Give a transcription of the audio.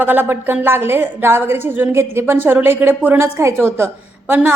बघायला पटकन लागले, डाळ वगैरे शिजवून घेतली, पण शरूला इकडे पूर्णच खायचं होतं, पण.